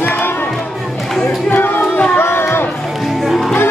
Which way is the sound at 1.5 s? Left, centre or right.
Left.